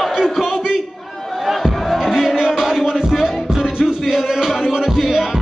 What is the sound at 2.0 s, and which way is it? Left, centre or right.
Music, centre.